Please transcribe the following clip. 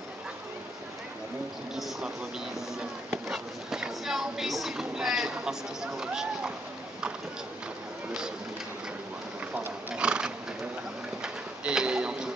La montre qui sera remise. Silence en piste, s'il vous plaît. Master's Collection. Et entre